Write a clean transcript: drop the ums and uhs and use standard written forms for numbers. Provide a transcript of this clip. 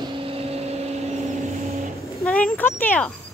Når der er helikopter.